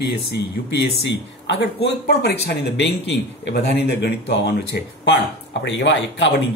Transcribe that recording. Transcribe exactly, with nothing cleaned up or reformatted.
GPSC, UPSC, આગળ કોઈ પણ પરીક્ષાની અંદર, બેન્કિંગ, એ બધાની અંદર ગણિત તો આવવાનું છે. પણ આપણે એવા એકા બની.